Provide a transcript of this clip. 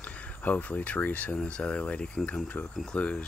Hopefully Teresa and this other lady can come to a conclusion.